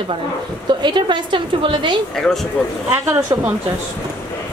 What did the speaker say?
পারেন। তো এটার প্রাইসটা আমি একটু বলে দেই, 1150। 1150।